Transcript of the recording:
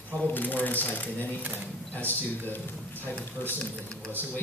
Probably more insight than anything as to the type of person that he was, the way